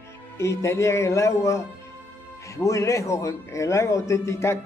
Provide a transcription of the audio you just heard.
Y tenían el agua muy lejos, el lago Titicaca.